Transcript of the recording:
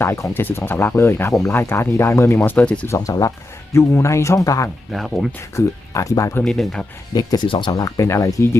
ายของ 72 เสาหลักเลยนะครับผมไล่การ์ดนี้ได้เมื่อมี monster 72 เสาหลักอยู่ในช่องกลางนะครับผมคืออธิบายเพิ่มนิดนึงครับ deck 72 เสาหลักเป็นอะไรที่